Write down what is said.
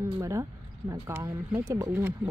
rồi đó, mà còn mấy trái bự.